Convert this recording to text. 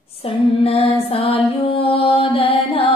ಸಣ್ಣ ಸಾಲ್ಯೋದನ.